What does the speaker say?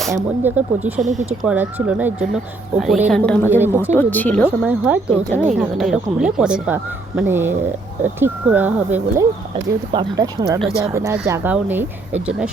এমন জায়গায় পজিশনে কিছু করার ছিল না, এর জন্য ওপরে এরকম দিয়ে রেখেছে, যদি কোনো সময় হয় তো ওখানে ঢাকনাটা খুলে পরে মানে ঠিক করা হবে বলে। আর যেহেতু পাম্পটা সরানো যাবে না, জায়গাও নেই, এর জন্য।